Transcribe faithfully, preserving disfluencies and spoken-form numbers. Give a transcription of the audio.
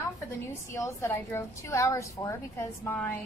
Now for the new seals that I drove two hours for because my